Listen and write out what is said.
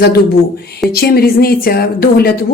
За добу. Чим різниця догляд?